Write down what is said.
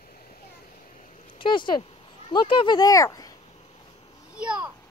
Tristan, look over there. Yeah.